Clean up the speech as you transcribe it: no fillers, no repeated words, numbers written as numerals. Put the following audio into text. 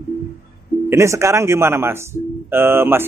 Ini sekarang gimana Mas? Mas?